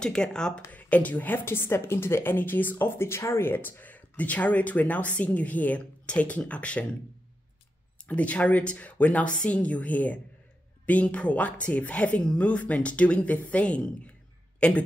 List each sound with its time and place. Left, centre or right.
0.0 s speech: centre
0.7 s speech: left
1.4 s a woman's voice: left
8.1 s speech: left